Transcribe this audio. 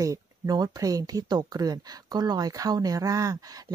โน้ตเพลงที่ตกเกลื่อนก็ลอยเข้าในร่าง